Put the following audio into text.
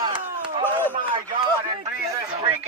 Oh my God, and Breeze is freaking.